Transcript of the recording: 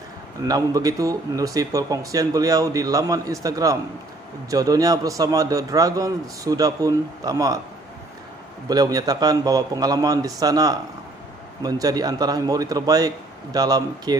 Namun begitu, menerusi perkongsian beliau di laman Instagram, jodohnya bersama The Dragon sudah pun tamat. Beliau menyatakan bahawa pengalaman di sana menjadi antara memori terbaik dalam